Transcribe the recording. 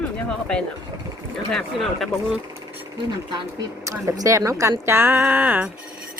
เดี๋ยวเขาก็ไปน่ะนะคะพี่น้องตำบักหุ่ง คือน้ำตาลปี๊บ แซ่บๆน้ำกันจ้า